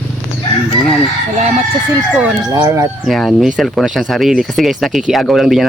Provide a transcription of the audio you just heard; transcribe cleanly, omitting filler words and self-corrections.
Hindi nga ni. Salamat sa cellphone. Salamat. Yan, may cellphone na siyang sarili. Kasi guys, nakikiagaw lang din yan.